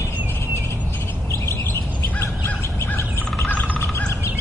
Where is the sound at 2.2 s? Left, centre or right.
Left.